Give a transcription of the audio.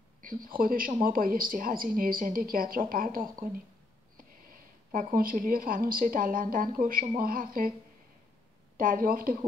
خود شما بایستی هزینه زندگیت را پرداخت کنی. و کنسولی فرانسه در لندن گفت شما حق دریافت.